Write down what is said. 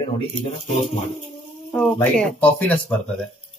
ನೋಡಿ, ಇದನ್ನ ಕ್ಲೋಸ್ ಮಾಡಿ. ಲೈಟ್ ಪಫಿನೆಸ್ ಬರ್ತದೆ.